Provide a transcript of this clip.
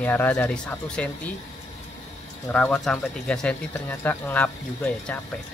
Miara dari 1 cm ngerawat sampai 3 cm ternyata ngap juga ya, capek.